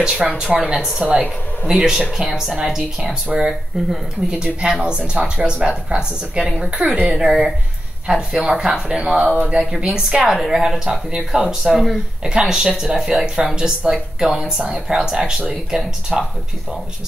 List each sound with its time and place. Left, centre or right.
0.0 s speech: centre
0.5 s speech: right
0.7 s speech: centre
14.9 s speech: centre